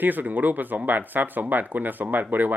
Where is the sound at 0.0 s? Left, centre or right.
Right.